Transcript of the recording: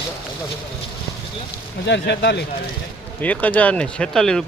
1046. 1046.